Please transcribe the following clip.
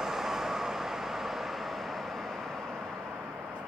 (no speech)